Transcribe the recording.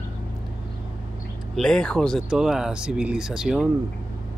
Lejos de toda civilización.